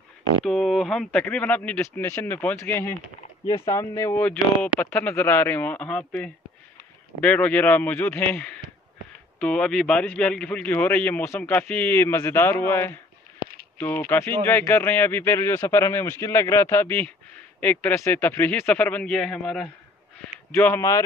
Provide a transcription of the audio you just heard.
तो हम तकरीबन अपनी डेस्टिनेशन में पहुंच गए हैं। ये सामने वो जो पत्थर नज़र आ रहे हैं वहाँ पे बेड वगैरह मौजूद हैं। तो अभी बारिश भी हल्की फुल्की हो रही है, मौसम काफ़ी मज़ेदार हुआ है, तो काफ़ी इंजॉय कर रहे हैं। अभी पहले जो सफ़र हमें मुश्किल लग रहा था, अभी एक तरह से तफरीही सफ़र बन गया है हमारा। जो हमारे।